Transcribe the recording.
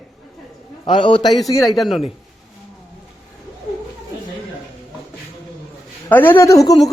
আর ও তাই হচ্ছে কি রাইটার ননি। আরে আরে হুকুম।